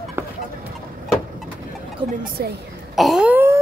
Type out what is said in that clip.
Come and see. Oh!